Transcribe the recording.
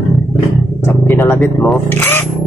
Sa kinalabit mo.